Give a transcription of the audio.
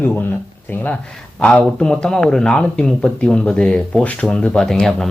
1, சரிங்களா? ஒட்டு மொத்தமாக ஒரு 439 போஸ்ட் வந்து பார்த்தீங்க அப்படின்னா.